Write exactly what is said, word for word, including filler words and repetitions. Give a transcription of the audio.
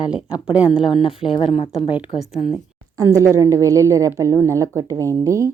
అప్పుడే అందులో ఉన్న ఫ్లేవర్ మొత్తం బయటకు వస్తుంది. అందులో రెండు వెల్లుల్లి రెబ్బలు నల్లకొట్టి వేయండి.